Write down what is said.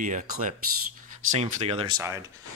Clips. Same for the other side.